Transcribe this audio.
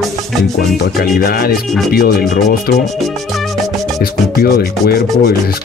En cuanto a calidad, esculpido del rostro, esculpido del cuerpo,